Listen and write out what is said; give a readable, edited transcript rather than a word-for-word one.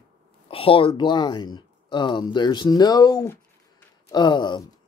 Hard line. There's no